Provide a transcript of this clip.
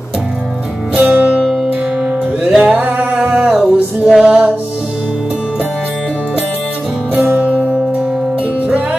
But I was lost. The